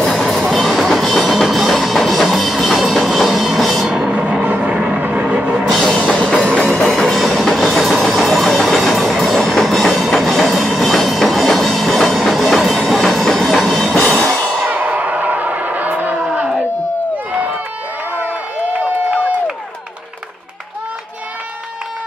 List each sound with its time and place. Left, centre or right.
0.0 s music: centre
4.1 s music: right
5.7 s music: centre
5.9 s music: centre
7.0 s music: centre
14.7 s vehicle: right